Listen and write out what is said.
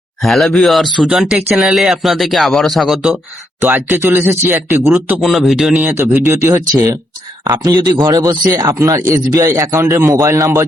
Hello viewer, Sujan take চ্যানেলে আপনাদেরকে আবারও স্বাগত। তো আজকে চলে এসেছি একটি গুরুত্বপূর্ণ ভিডিও নিয়ে। তো ভিডিওটি হচ্ছে, আপনি যদি ঘরে বসে আপনার এসবিআই অ্যাকাউন্টের মোবাইল নাম্বার